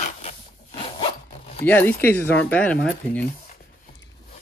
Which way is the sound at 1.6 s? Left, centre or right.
Centre.